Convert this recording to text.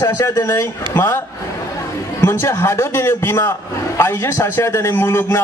सासेया दिनै मा मोनसे हादोरनि बिमा आइजो सासेया दिनै मुलुगना।